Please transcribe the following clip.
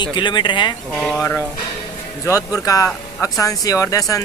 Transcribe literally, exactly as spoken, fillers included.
Kilometre है और जोधपुर का अक्षांश और देशांश।